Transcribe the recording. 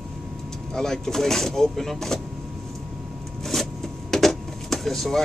I like to wait to open them just so I